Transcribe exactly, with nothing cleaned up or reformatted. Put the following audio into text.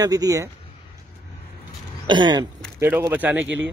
विधि है पेड़ों को बचाने के लिए।